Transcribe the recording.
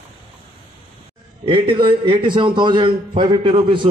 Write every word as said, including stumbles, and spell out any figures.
Eighty eighty seven thousand five fifty rupees.